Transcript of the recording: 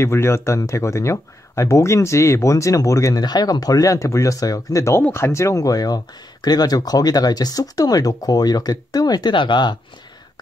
물렸던 데거든요. 아니, 목인지 뭔지는 모르겠는데 하여간 벌레한테 물렸어요. 근데 너무 간지러운 거예요. 그래가지고 거기다가 이제 쑥뜸을 놓고 이렇게 뜸을 뜨다가.